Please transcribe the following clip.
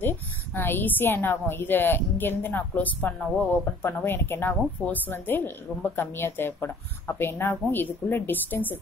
ஈஸியாக என்ன ஆகும், இதை இங்கேருந்து நான் க்ளோஸ் பண்ணவோ ஓப்பன் பண்ணவோ எனக்கு என்ன ஆகும், ஃபோர்ஸ் வந்து ரொம்ப கம்மியாக தேவைப்படும். அப்போ என்ன ஆகும், இதுக்குள்ளே டிஸ்டன்ஸ்.